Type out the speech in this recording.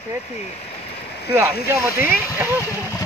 Thế thì thưởng cho một tí.